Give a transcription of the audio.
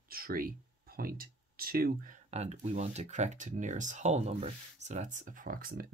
3.2, and we want to correct to the nearest whole number, so that's approximately.